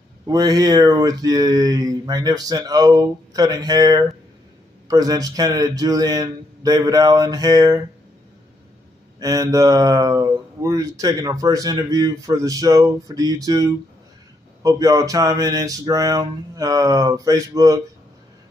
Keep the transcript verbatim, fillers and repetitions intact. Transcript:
We're here with the Magnificent O, cutting hair, presidential candidate Julian David Allen hair. And uh, we're taking our first interview for the show, for the YouTube. Hope y'all chime in Instagram, uh, Facebook.